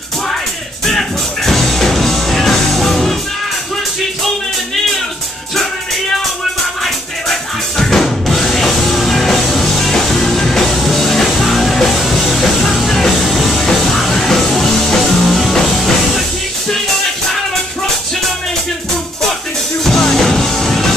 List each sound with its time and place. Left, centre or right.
0.8 s music: centre
6.8 s drum: centre
11.9 s music: centre
19.8 s music: centre